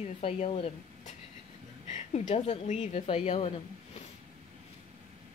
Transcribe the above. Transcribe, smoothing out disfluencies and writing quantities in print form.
If I yell at him. Who doesn't leave if I yell at him.